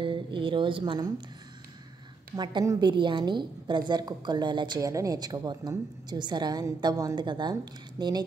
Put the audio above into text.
ఈరోజు మనం mutton biryani pressure కుక్కర్లో ఎలా చేయాలో నేర్చుకోబోతున్నాం. చూసారా ఎంత బాగుంది కదా. నేనైతే.